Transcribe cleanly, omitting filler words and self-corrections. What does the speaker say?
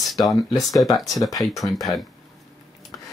Done. Let's go back to the paper and pen.